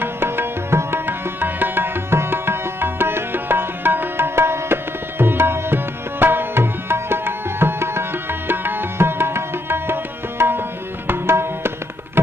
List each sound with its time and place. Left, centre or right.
0.0 s music: right
5.2 s tabla: right